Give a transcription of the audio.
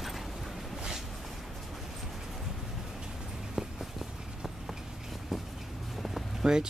Where'd